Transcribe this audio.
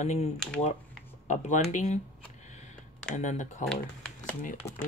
blending, and then the color. So let me open.